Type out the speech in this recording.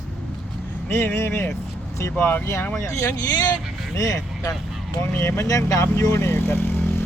นี่นี่นี่สีบอกอีหยังมาเนี่ย อีหยังอีก นี่ นั่น มองนี่มันยังดำอยู่นี่ก็